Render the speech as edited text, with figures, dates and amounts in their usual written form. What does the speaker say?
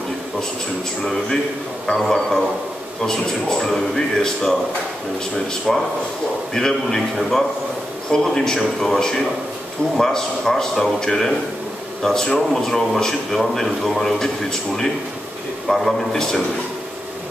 კონსტიტუციური ცვლილებები, განვმარტავ კონსტიტუციური ცვლილებები, ეს და ნებისმიერი სხვა, მიღებული იქნება მხოლოდ იმ შემთხვევაში, თუ მას მხარს დაუჭერენ ნაციონალურ მოძრაობაში დღევანდელი მდგომარეობით რიცხული პარლამენტის წევრები.